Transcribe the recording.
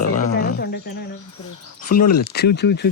Full ನೋಡಿಲ್ಲ, chew chew chew.